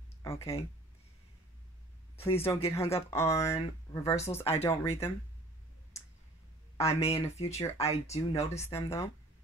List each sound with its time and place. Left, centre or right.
0.2 s speech: centre
2.1 s speech: centre
6.8 s speech: centre